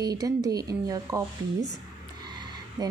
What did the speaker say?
Date and day in your copies. Then